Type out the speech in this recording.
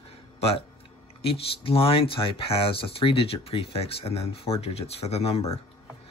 But each line type has a 3-digit prefix and then 4 digits for the number.